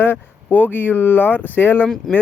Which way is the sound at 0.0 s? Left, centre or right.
Left.